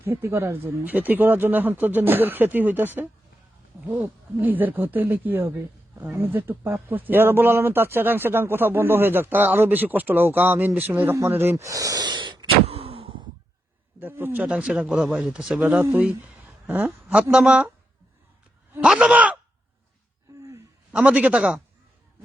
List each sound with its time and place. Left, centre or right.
0.0 s speech: right
14.0 s speech: right
14.4 s speech: centre
15.6 s speech: right
18.8 s speech: centre
20.4 s a sound: right
20.9 s speech: centre